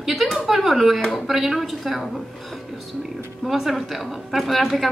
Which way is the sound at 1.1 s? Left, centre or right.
Centre.